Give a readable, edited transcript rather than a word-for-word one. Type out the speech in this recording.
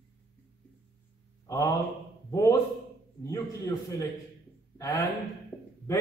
Are both nucleophilic and